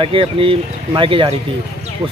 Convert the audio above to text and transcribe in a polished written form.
के अपनी मायके जा रही थी। उस।